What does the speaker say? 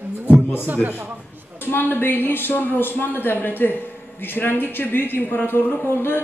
Kurmasıdır. Osmanlı Beyliği sonra Osmanlı Devleti güçlendikçe büyük imparatorluk oldu.